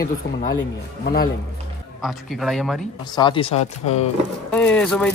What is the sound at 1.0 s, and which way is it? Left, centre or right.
Speech, left.